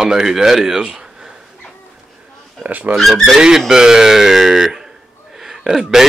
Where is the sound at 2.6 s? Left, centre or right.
Right.